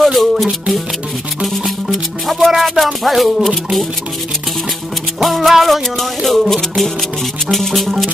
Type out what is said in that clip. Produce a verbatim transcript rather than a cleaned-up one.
Abora dampa yo. Kon lalo nyono yo.